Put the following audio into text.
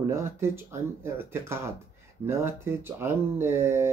ناتج عن اعتقاد، ناتج عن.